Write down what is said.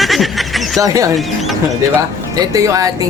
So, yun. Di ba? Ito yung ating